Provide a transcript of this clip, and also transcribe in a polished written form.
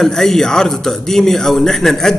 لأي عرض تقديمي أو ان إحنا نقدم.